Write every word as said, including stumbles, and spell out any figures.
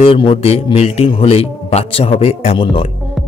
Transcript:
এর মধ্যে মেল্টিং হলেই বাচ্চা হবে এমন নয়।